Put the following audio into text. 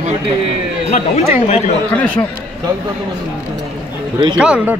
ఒక్క నిమిషం.